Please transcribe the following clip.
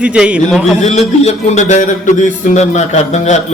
చెయ్యి. వీళ్ళు విజిల్ తీయకుండా డైరెక్ట్ తీస్తున్నారు, నాకు అర్థం కావట్లేదు.